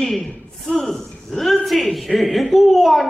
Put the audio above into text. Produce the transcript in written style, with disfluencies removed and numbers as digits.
事情。 许官。